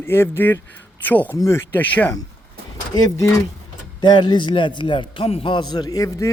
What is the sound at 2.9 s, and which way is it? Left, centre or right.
Speech, left.